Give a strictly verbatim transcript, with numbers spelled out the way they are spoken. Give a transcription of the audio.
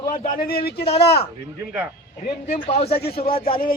सुरुवात झालेली आहे विकी दादा. रिमझिम का? रिमझिम पावसाची सुरुवात झालेली.